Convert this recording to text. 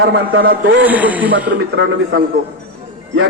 मानताना दोन गोष्टी मात्र मित्रांनो मी सांगतो. या.